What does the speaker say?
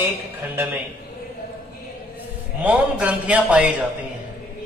एक खंड में मोम ग्रंथियां पाई जाती हैं।